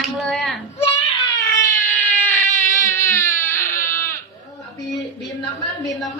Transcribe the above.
เลยอ่ะ บีมนับมั่งบีมนับ